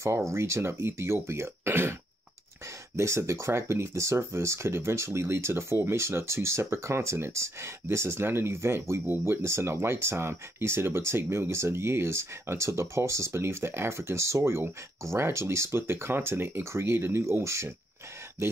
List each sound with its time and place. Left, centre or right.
0.0 s speech: right
3.0 s speech: right